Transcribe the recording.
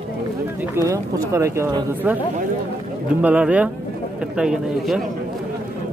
Ikkovi ham qo'chqor ekan do'stlar. Dumbalari ham kattagina ekan.